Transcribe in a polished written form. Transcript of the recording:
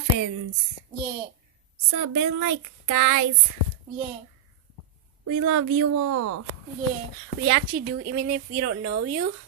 Muffins. Yeah. Sub and like, guys. Yeah. We love you all. Yeah. We actually do, even if we don't know you.